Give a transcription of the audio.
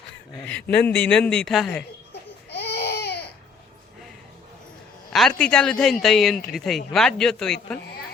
નંદી નંદી થાહે. આરતી ચાલુ થઈ ને તઈ એન્ટ્રી થઈ. વાટ જોતો હોય પણ.